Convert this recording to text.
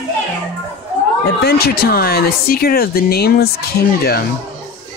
Adventure Time, The Secret of the Nameless Kingdom.